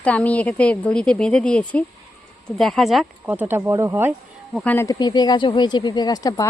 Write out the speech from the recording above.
আমি এক্ষেত্রে দড়িতে বেঁধে দিয়েছি, তো দেখা যাক কতটা বড় হয়। ওখানে একটা পেঁপে গাছও হয়েছে, পেঁপে গাছটা।